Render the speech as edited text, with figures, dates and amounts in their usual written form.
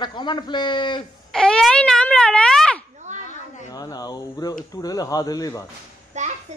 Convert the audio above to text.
Common place. এই নামলো রে। না না, উপরে একটু উঠে গেলে হাত এলেই বাস।